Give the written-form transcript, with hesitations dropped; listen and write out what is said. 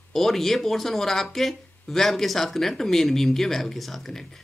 और ये पोर्शन हो रहा है आपके वेब के साथ connect, main beam के वेब के साथ कनेक्ट।